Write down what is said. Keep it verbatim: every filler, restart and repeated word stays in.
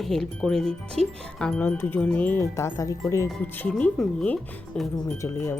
Help করে দিচ্ছি। আমরা দুজনেই তাড়াতাড়ি করে গুছিয়ে নিই, নিয়ে রুমে চলে যাব।